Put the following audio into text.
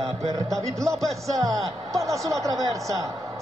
Per David Lopez, palla sulla traversa.